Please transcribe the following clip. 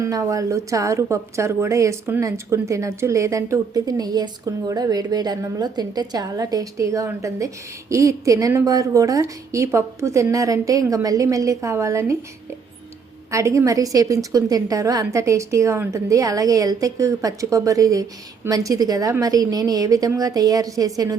ఉన్న వాళ్ళు చారు, పప్పుచారు కూడా వేసుకుని నంచుకుని తినొచ్చు. లేదంటే ఉట్టిది నెయ్యి వేసుకుని కూడా వేడివేడి అన్నంలో తింటే చాలా టేస్టీగా ఉంటుంది. ఈ తినని వారు కూడా ఈ పప్పు తిన్నారంటే ఇంకా మళ్ళీ మళ్ళీ కావాలని అడిగి మరీ చేపించుకుని తింటారు, అంత టేస్టీగా ఉంటుంది. అలాగే హెల్త్కి పచ్చి కొబ్బరి మంచిది కదా. మరి నేను ఏ విధంగా తయారు చేసాను.